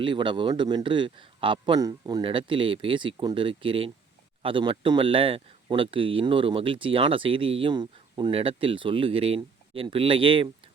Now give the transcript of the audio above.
சொல்லிவிட வேண்டும் என்று அப்பன் உன்னிடத்திலே பேசிக் கொண்டிருக்கிறேன். அது மட்டுமல்ல, உனக்கு இன்னொரு மகிழ்ச்சியான செய்தியையும் உன்னிடத்தில் சொல்லுகிறேன். என் பிள்ளையே,